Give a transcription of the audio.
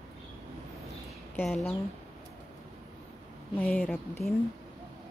Kaya lang, mahirap din.